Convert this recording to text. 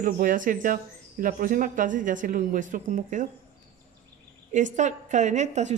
Los voy a hacer ya en la próxima clase, ya se los muestro cómo quedó. Esta cadeneta, si